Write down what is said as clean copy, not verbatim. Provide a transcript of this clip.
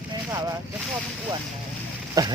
แม่ว่าว่าจะพ่อมันอ้วนเหรอ